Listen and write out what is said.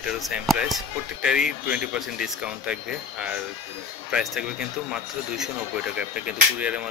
এটারও same price, প্রত্যেকটারই 20% discount থাকবে। আর price থাকবে কিন্তু মাত্র 290 টাকা। আপনি কিন্তু কুরিয়ারের।